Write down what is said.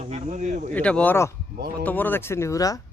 এটা বড়, কত বড় দেখছেন হুরা।